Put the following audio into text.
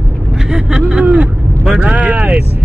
Bunch of hippies.